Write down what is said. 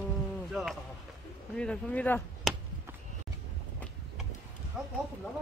자, 갑니다, 갑니다.